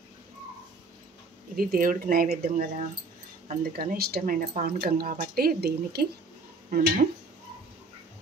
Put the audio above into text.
ఇది దేవుడికి నైవేద్యం కదా, అందుకని ఇష్టమైన పానకం కాబట్టి దీనికి మనము.